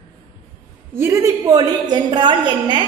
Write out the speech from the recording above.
இறுதிப்போலி என்றால் என்ன?